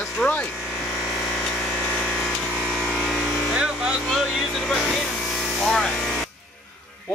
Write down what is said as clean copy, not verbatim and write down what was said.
That's right. Yeah, might as well use it if I can. All right.